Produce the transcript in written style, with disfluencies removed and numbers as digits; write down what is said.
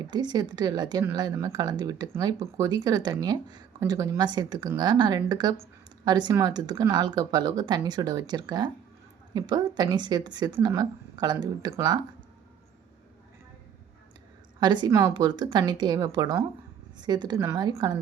சேர்த்துட்டு எல்லாத்தையும் நல்லா இந்த மாதிரி கலந்து விட்டுக்குங்க. இப்போ கொதிக்கிற தண்ணியை கொஞ்சம் கொஞ்சமாக சேர்த்துக்குங்க. நான் 2 கப் அரிசி மாவுத்துக்கு 4 கப் அளவுக்கு தண்ணி சுட வச்சுருக்கேன். இப்போ தண்ணி சேர்த்து சேர்த்து நம்ம கலந்து விட்டுக்கலாம். அரிசி மாவை பொறுத்து தண்ணி தேவைப்படும். சேர்த்துட்டு இந்த மாதிரி கலந்து.